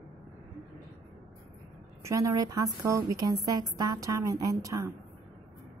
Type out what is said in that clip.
Generate passcode, we can set start time and end time.